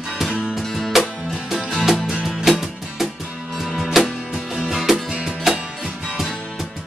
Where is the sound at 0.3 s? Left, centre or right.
Right.